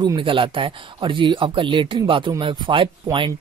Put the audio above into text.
Room निकल आता है। और ये आपका लेटरिन बाथरूम है 5.